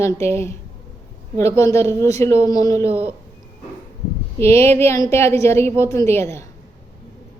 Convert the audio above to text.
అంటే ఇప్పుడు కొందరు ఋషులు మునులు ఏది అంటే అది జరిగిపోతుంది కదా.